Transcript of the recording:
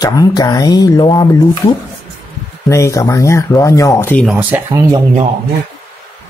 Cắm cái loa Bluetooth này các bạn nhé. Loa nhỏ thì nó sẽ ăn dòng nhỏ nha.